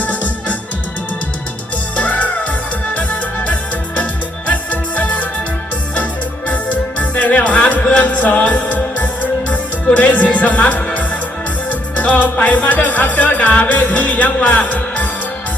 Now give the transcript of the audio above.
ได้แล้วหางเครื่องสอง ผู้ใดสิสมัคร ต่อไปมาเด้อครับเด้อหน้าเวทียังว่าง